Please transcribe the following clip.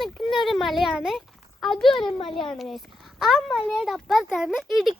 നിൽക്കുന്ന ഒരു മലയാണ്, അതും ഒരു മലയാണ് ഗൈസ്. ആ മലയുടെ അപ്പുറത്താണ് ഇടുക്കി.